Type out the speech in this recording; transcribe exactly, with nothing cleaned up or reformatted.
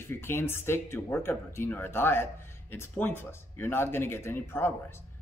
If you can't stick to a workout routine or a diet, it's pointless. You're not gonna get any progress.